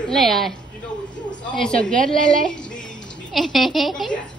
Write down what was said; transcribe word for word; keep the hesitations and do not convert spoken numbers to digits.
Lê ơi. It's so good, Lily.